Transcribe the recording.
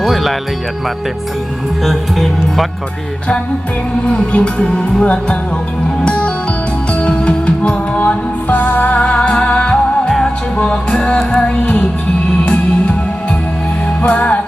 ยรายละเอียดมาเต็ม สิ่งเธอเห็น คอร์สเขาดีนะครับ ฉันเป็นเพียงตัวตลก วอนฟ้า ช่วยบอกเธอให้ที ว่า